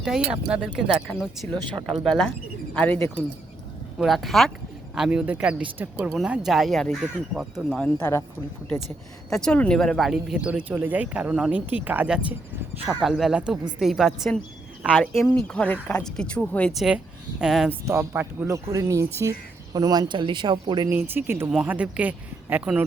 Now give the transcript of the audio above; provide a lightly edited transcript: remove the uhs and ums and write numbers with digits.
এটাই আপনাদেরকে দেখানো ছিল সকালবেলা। আর এই দেখুন ওরা খাক, আমি ওদেরকে আর ডিস্টার্ব করবো না, যাই। আর এই দেখুন কত নয়নতারা ফুল ফুটেছে। তা চলুন এবারে বাড়ির ভেতরে চলে যাই, কারণ অনেকই কাজ আছে সকালবেলা, তো বুঝতেই পারছেন। আর এমনি ঘরের কাজ কিছু হয়েছে, স্তব পাঠগুলো করে নিয়েছি, হনুমান চল্লিশাও পড়ে নিয়েছি, কিন্তু মহাদেবকে এখনও।